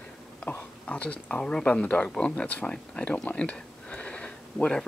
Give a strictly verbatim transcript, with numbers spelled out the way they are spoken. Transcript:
Oh, I'll just, I'll rub on the dog bone. That's fine. I don't mind. Whatever.